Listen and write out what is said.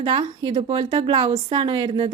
ഇതാ ഇതുപോലത്തെ ഗ്ലൗസാണ് വരുന്നത്.